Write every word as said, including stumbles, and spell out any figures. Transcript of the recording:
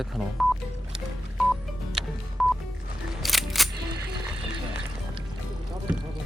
카노.